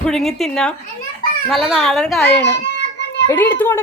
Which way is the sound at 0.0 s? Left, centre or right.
Centre.